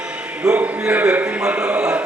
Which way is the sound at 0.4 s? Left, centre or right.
Centre.